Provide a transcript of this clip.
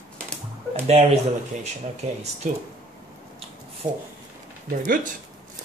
And there is the location. Okay, it's 2, 4. Very good.